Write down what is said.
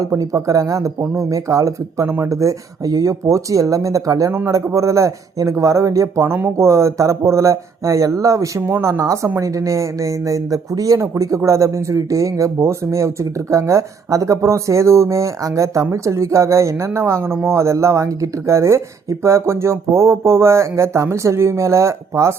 பண்ணி பார்க்குறாங்க. அந்த பொண்ணுமே காலை ஃபிட் பண்ண மாட்டுது. ஐயோ போச்சு எல்லாமே, இந்த கல்யாணமும் நடக்க போகிறதில்ல, எனக்கு வர வேண்டிய பணமும் தர போகிறதில்ல, எல்லா விஷயமும் நான் நாசம் பண்ணிட்டேனே, இந்த இந்த குடியே நான் குடிக்கக்கூடாது அப்படின்னு சொல்லிட்டு இங்கே போஸுமே வச்சுக்கிட்டு இருக்காங்க. அதுக்கப்புறம் சேதுவுமே அங்கே தமிழ் செல்விக்காக என்னென்ன வாங்கணுமோ அதெல்லாம் வாங்கிக்கிட்டு இருக்காரு. இப்போ கொஞ்சம் போக போக இங்கே தமிழ் செல்வி மேலே பாசம்.